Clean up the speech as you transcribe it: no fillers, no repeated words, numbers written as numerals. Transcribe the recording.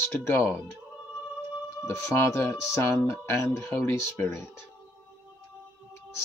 To God, the Father, Son, and Holy Spirit.